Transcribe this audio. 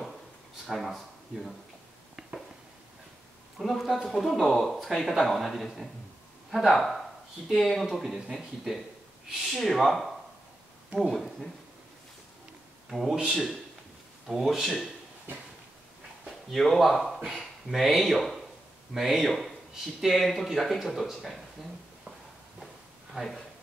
使います。有の時。この2つほとんど使い方が同じですね。ただ、否定の時ですね。否定。是は不ですね。不是、不是。有は没有、没有。否定の時だけちょっと違いますね。はい。